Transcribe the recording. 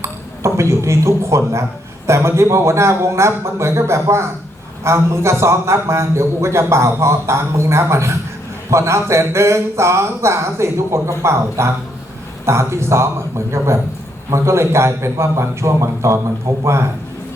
ต้องไปอยู่ที่ทุกคนแล้ว แต่เมื่อกี้พอหัวหน้าวงนับ มันเหมือนกับแบบว่าเอามึงก็ซ้อมนับมา เดี๋ยวกูก็จะเป่าพอตามมึงนับมา พอนับเสร็จหนึ่งสองสามสี่ทุกคนก็เป่าตามที่ซ้อมอ่ะเหมือนกับแบบ มันก็เลยกลายเป็นว่าบางช่วงบางตอนมันพบว่า